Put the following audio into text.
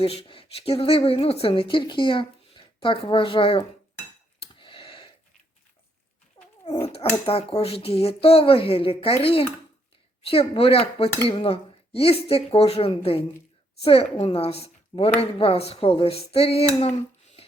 Шкідливий, ну це не тільки я так вважаю. От, а також дієтологи, лікарі. Ще буряк потрібно їсти кожен день. Це у нас боротьба з холестерином.